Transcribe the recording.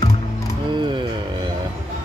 เออ